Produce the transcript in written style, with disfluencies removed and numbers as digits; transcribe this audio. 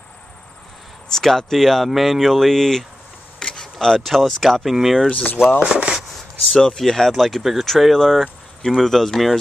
It's got the manually telescoping mirrors as well. So if you had like a bigger trailer, you move those mirrors.